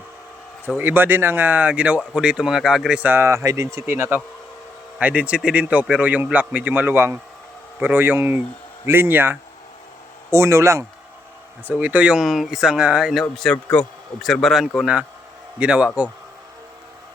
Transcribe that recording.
So iba din ang ginawa ko dito, mga kaagri, sa high density na to. High density din to pero yung block medyo maluwang, pero yung linya uno lang. So ito yung isang ina-observe ko, obserbaran ko na ginawa ko.